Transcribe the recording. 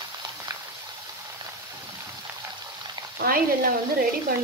Oil எல்லாம் வந்து ready பண்ண.